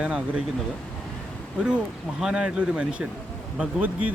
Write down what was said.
ആഗ്രഹിക്കുന്നത്, ഒരു മഹാനായിട്ടുള്ളൊരു മനുഷ്യൻ ഭഗവത്ഗീത.